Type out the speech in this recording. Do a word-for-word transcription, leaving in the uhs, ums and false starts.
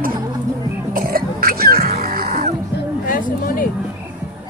Pass it, Monique.